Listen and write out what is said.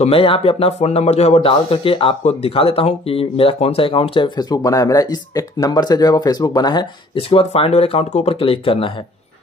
तो मैं यहाँ पे अपना फ़ोन नंबर जो है वो डाल करके आपको दिखा देता हूँ कि मेरा कौन सा अकाउंट से फेसबुक बना है। मेरा इस एक नंबर से जो है वो फेसबुक बना है। इसके बाद find your account के ऊपर क्लिक करना है।